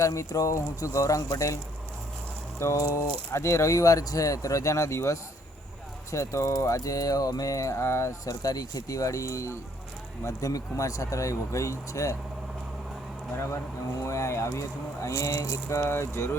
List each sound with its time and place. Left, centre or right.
0.0 s speech: left
2.6 s speech: left
13.3 s speech: left